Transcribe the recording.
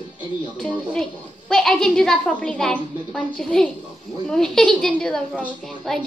Any other 2, 3. Wait, I didn't do that properly then. 1, 2, 3. I didn't do that properly. 1,